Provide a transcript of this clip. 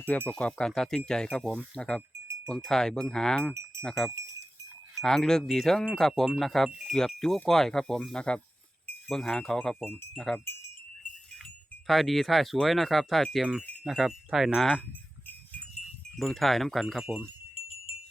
เพื่อประกอบการตัดสินใจครับผมนะครับเบื้องท้ายเบื้องหางนะครับ หางเลือกดีทั้งครับผมนะครับเกือบจู้ก้อยครับผมนะครับ เบื้องหางเขาครับผมนะครับ ท้ายดีท้ายสวยนะครับท้ายเตรียมนะครับท้ายหนา เบื้องท้ายน้ำกันครับผม